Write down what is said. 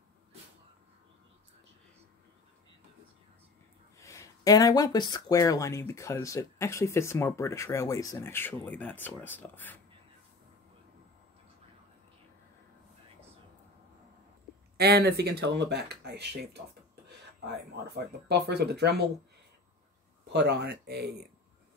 And I went with square lining because it actually fits more British Railways than actually that sort of stuff. And as you can tell on the back, I modified the buffers with the Dremel, put on a